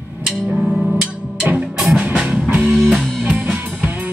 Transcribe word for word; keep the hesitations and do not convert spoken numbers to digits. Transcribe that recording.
(no speech)